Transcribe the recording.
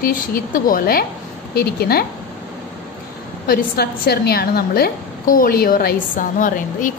Sheath പോലെ ഇരിക്കുന്ന ഒരു സ്ട്രക്ചറിനെയാണ് നമ്മൾ കോളിയോറൈസ എന്ന് പറയുന്നത്. ഈ